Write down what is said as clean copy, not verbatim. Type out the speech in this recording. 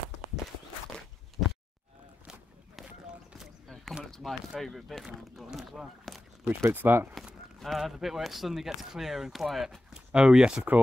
Coming up to my favourite bit round Button as well. Which bit's that? The bit where it suddenly gets clear and quiet. Oh yes, of course.